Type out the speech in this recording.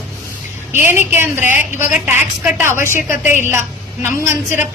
ಏನಕ್ಕೆ ಅಂದ್ರೆ ಇವಾಗ ಟ್ಯಾಕ್ಸ್ ಕಟ್ಟೋ ಅವಶ್ಯಕತೆ ಇಲ್ಲ ನಮ್ಗನ್ಸಿರೋ.